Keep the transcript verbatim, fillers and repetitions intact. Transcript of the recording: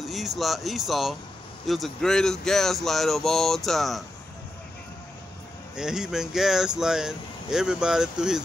Esau, Esau is the greatest gaslighter of all time. And he been gaslighting everybody through his